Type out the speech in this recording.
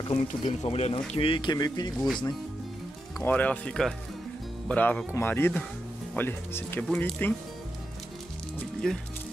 Muito grande pra mulher não, que é meio perigoso, né? Com hora ela fica brava com o marido. Olha, isso aqui é bonito, hein? Olha.